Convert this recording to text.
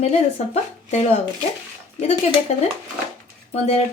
ಮೇಲೆ ಇದು ಸ್ವಲ್ಪ ತೆಳು ಆಗುತ್ತೆ. ಇದಕ್ಕೆ ಬೇಕಾದರೆ ಒಂದೆರಡು.